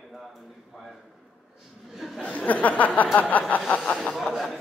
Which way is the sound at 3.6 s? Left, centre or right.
Left.